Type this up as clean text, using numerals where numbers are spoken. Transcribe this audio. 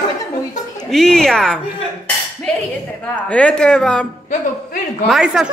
და მოიწია. ია. მერი ეტევა? ეტევა. მაისა.